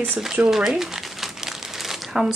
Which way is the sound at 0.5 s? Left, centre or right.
Centre.